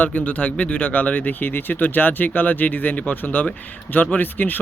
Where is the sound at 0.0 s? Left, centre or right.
Left.